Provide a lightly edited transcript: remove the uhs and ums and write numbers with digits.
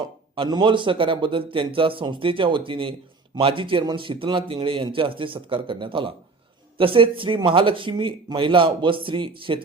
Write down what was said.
अनमोल सहकार्याबद्दल त्यांचा संस्थेच्या वतीने माजी चेअरमन शीतलनाथ इंगळे यांच्या हस्ते सत्कार करण्यात आला. तसेच श्री महालक्ष्मी महिला व श्री.